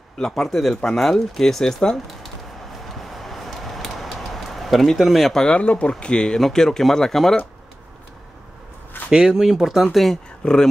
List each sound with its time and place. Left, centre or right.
0.2 s speech: centre
2.9 s a sound: centre
5.3 s speech: centre
5.6 s speech: left; by 7.3 s centre
9.1 s speech: centre
10.4 s speech: centre